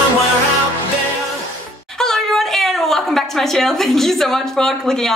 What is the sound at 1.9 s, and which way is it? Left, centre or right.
A woman's voice, centre.